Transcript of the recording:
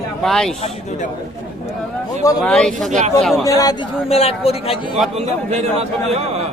22,000 চাওয়া। মেলা দিছু, মেলা করি খাইছি।